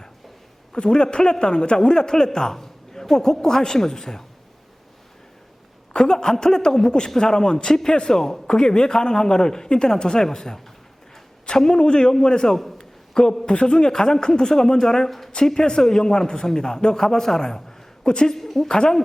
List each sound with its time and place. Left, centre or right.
0.7 s a man's voice: left
5.9 s a man's voice: centre
18.3 s a woman's voice: centre
18.7 s a man's voice: centre